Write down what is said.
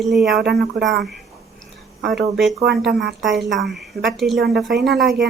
ಇಲ್ಲಿ ಯಾವುದನ್ನು ಕೂಡ ಅವರು ಬೇಕು ಅಂತ ಮಾಡ್ತಾ ಇಲ್ಲ. ಬಟ್ ಇಲ್ಲಿ ಒಂದು ಫೈನಲ್ ಆಗಿ.